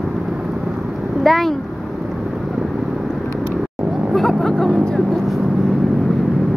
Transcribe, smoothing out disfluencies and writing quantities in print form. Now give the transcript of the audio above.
Dine. Papa ka mo dyan.